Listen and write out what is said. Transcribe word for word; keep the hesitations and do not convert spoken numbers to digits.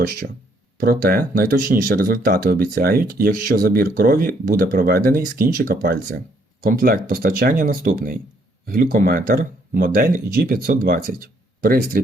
Тощо. Проте найточніші результати обіцяють, якщо забір крові буде проведений з кінчика пальця. Комплект постачання наступний: глюкометр, модель G п'ятсот двадцять, пристрій.